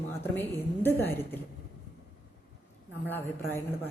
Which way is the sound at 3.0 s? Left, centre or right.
Centre.